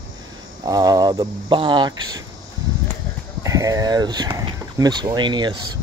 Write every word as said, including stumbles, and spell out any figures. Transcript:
Uh, the box has miscellaneous.